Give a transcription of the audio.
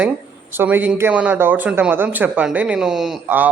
So మీకు ఇంకేమైనా doubts ఉంటే మాత్రం చెప్పండి. నేను ఆ